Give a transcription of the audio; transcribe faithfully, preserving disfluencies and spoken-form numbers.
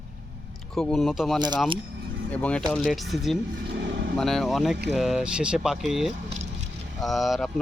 খুব উন্নত মানের আম এবং এটাও লেট সিজন, মানে অনেক শেষে পাকে। আর আপনার।